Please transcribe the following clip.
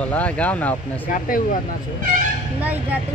वाला गाओ ना अपने से। गाते हुआ नाचो। नहीं गाते।